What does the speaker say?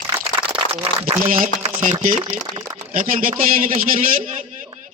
ধন্যবাদ স্যারকে। এখন বক্তব্য প্রকাশ করবেন।